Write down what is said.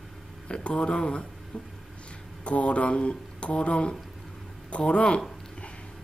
あれ、コロンはコロン、コロン、コロン。